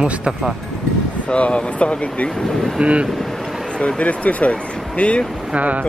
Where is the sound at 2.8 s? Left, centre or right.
Right.